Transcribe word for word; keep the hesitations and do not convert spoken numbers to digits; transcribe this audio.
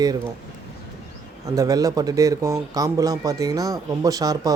இருக்கும். அந்த வெள்ளை பட்டுகிட்டே இருக்கும். காம்புலாம் பார்த்தீங்கன்னா ரொம்ப ஷார்ப்பாக.